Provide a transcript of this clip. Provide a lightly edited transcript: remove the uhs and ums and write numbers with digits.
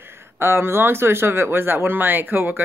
The long story short of it was that one of my coworkers